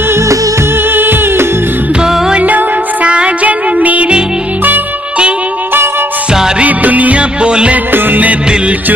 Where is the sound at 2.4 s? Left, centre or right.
Right.